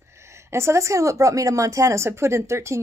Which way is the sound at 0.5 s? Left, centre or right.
Right.